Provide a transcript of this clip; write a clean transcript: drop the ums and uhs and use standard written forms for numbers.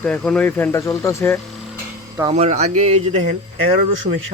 তো এখন ওই ফ্যানটা চলতেছে। তো আমার আগে এই যে দেখেন 11.7।